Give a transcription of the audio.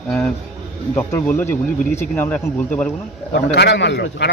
Doctor বললো যে গুলি বেরিয়েছে কিনা আমরা এখন বলতে পারবো না। আমরা কারা মারলো? কারা?